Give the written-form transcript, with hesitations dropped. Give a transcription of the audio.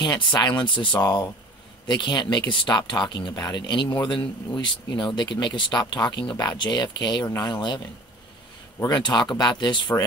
Can't silence us all. They can't make us stop talking about it any more than they could make us stop talking about JFK or 9/11. We're going to talk about this forever.